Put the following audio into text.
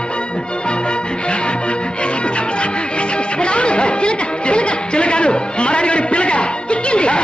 చిలక, చిలక. చిలక కాదు, మరాఠీ పిలక. చిక్కింది.